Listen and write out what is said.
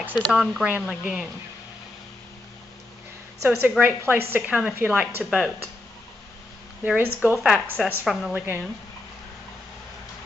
Is on Grand Lagoon. So it's a great place to come if you like to boat. There is Gulf access from the lagoon.